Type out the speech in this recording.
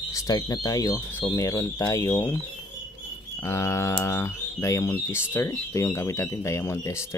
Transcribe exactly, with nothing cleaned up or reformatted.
Start na tayo. So meron tayong uh, diamond tester. Ito yung gamit natin, diamond tester.